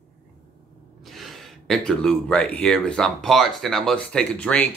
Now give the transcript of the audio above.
Interlude right here is I'm parched and I must take a drink.